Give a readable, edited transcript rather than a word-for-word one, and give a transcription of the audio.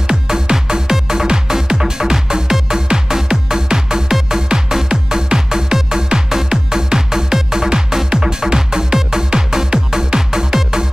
(no speech)